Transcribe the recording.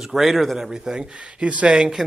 Greater than everything. He's saying,